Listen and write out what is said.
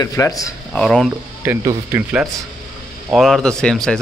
Flats around 10 to 15 flats, all are the same size.